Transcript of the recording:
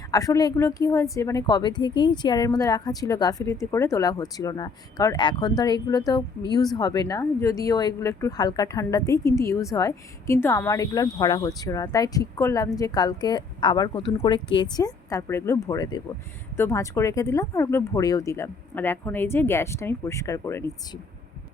আসলে এগুলো কি হয়েছে, মানে কবে থেকেই চেয়ারের মধ্যে রাখা ছিল, গাফিলতি করে তোলা হচ্ছিল না, কারণ এখন তো আর এগুলো তো ইউজ হবে না, যদিও এগুলো একটু হালকা ঠান্ডাতেই কিন্তু ইউজ হয়, কিন্তু আমার এগুলো আর ভরা হচ্ছিল না। তাই ঠিক করলাম যে কালকে আবার নতুন করে কেচে তারপর এগুলো ভরে দেবো। তো ভাঁজ করে রেখে দিলাম আর ওগুলো ভরেও দিলাম। আর এখন এই যে গ্যাসটা আমি পরিষ্কার করে নিচ্ছি।